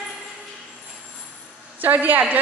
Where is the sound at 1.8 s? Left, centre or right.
Right.